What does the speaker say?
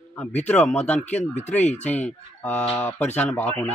भित्र मतदान केन्द्रभित्रै चाहिँ परिचालन भएको हुना।